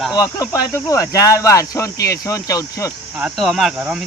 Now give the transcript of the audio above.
ઓકરો પાય તો કહું 1000, 1200 ને 1300 ને 1400. આ તો અમારા ઘરમાં.